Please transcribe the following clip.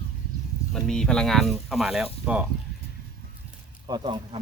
มันมีพลังงานเข้ามาแล้วก็ต้องทำ